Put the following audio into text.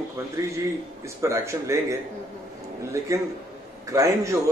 मुख्यमंत्री जी इस पर एक्शन लेंगे, लेकिन क्राइम जो हो।